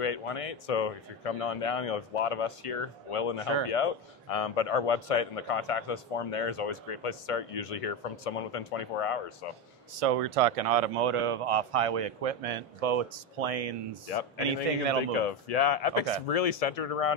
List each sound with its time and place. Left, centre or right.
0.0 s a man's voice: left
9.9 s speech: right
15.2 s a man's voice: left